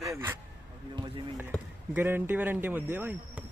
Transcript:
अभी तो मजे में ही है। गारंटी वारंटी मत दे भाई।